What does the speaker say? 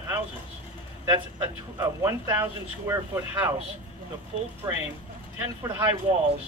Houses. That's a 1,000 square foot house, the full frame, 10-foot high walls.